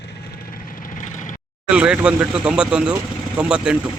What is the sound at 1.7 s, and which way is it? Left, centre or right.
A man's voice, centre.